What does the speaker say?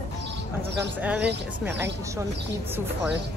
Also ganz ehrlich, ist mir eigentlich schon viel zu voll.